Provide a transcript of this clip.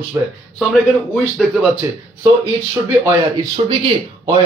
বসবে। সো আমরা এখানে উইশ দেখতে পাচ্ছি, so it should be were, it should be কি?